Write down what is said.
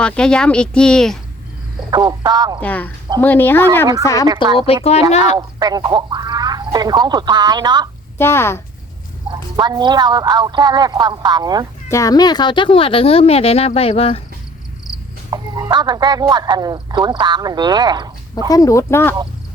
แกย้ำอีกที ถูกต้อง จ้ามื้อนี้เฮาย้ำสามตัวไปก่อนเนาะ เอาเป็นโค้งสุดท้ายเนาะ จ้า วันนี้เอาแค่เลขความฝัน จ้าแม่เขาจักงวดเหรอเฮ้อแม่ได้นับไว้บ่ เอาตั้งแต่งวดอัน03มันเด้ บ่ทันดุดเนาะ